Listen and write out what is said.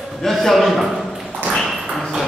Bien servi, Marc.